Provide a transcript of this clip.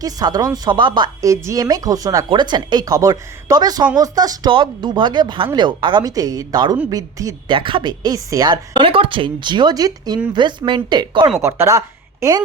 সাধারণ সভা বা এজিএমে ঘোষণা করেছেন এই খবর। তবে সংস্থা স্টক দুভাগে ভাঙলেও আগামীতে দারুণ বৃদ্ধি দেখাবে এই শেয়ার, মনে করছেন জিওজিৎ ইনভেস্টমেন্টের কর্মকর্তারা।